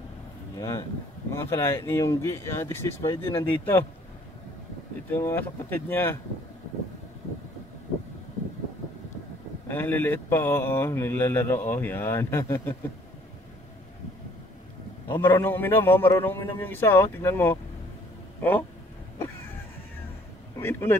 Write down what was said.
Yan. Mga kalahi ni Yonggi, this is Spidey nandito. Dito yung mga kapatid niya. Ay, liliit pa, oo, oh, naglalaro, oh, yan. Oh, marunong uminom, oh, marunong uminom yung isa, oh, tignan mo. Oh. Uminom na.